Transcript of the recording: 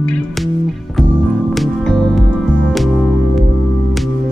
(no speech)